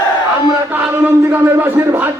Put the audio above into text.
আমরা কাহালু নন্দীগ্রামের বাসীর ভাগ্য।